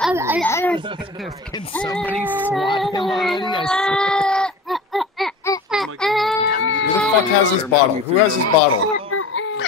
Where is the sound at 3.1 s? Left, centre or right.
Centre.